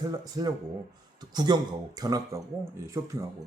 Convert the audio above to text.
살려고 또 구경 가고 견학 가고 쇼핑하고.